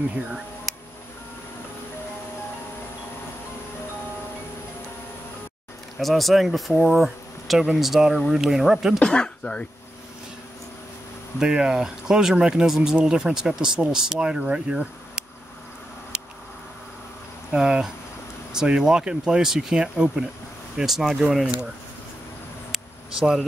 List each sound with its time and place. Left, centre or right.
5.9 s speech: centre
6.7 s speech: centre
7.0 s a sound: centre
7.7 s speech: centre
9.0 s speech: centre
11.3 s speech: centre
16.1 s a sound: centre
17.5 s speech: centre
22.7 s a sound: centre